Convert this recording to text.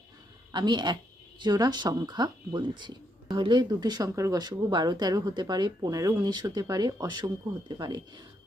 আমি এক জোড়া সংখ্যা বলছি। তাহলে দুটি সংখ্যার গসাগু 12 13 হতে পারে, 15 19 হতে পারে, অসংখ্য হতে পারে।